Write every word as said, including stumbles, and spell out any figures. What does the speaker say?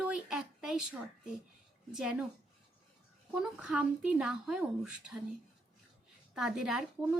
ওই একটাই শর্তে, যেন কোনো খামতি না হয় অনুষ্ঠানে। তাদের আর কোনো।